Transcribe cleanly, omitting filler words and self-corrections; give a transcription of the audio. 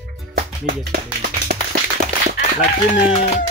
Nije Chadema. Lakini.